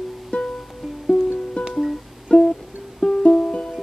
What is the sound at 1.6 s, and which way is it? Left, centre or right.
Music, left.